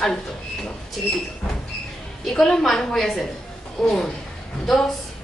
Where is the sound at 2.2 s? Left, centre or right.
Centre.